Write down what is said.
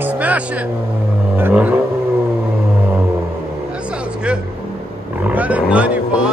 Smash it! That sounds good. Right at 95.